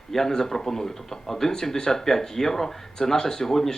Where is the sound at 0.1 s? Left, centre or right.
Centre.